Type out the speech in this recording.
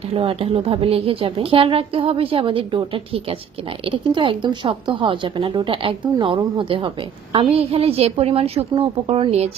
আঠালো আঠালো ভাবে লেগে যাবে। খেয়াল রাখতে হবে যে আমাদের ডোটা ঠিক আছে কিনা। এটা কিন্তু একদম শক্ত হওয়া যাবে না, ডোটা একদম নরম হতে হবে। আমি এখানে যে পরিমাণ শুকনো উপকরণ নিয়েছি